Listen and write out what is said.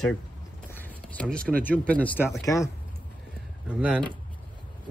So I'm just going to jump in and start the car, and then